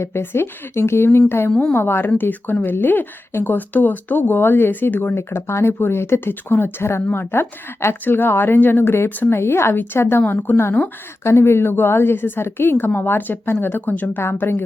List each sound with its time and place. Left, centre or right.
0.0 s speech: left
5.1 s speech: left
14.2 s speech: left